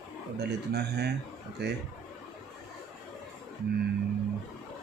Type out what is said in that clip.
Total इतना है। Okay.